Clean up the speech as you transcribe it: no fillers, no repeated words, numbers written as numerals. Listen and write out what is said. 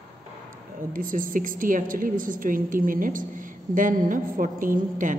This is 60 actually, this is 20 minutes, then 14:10.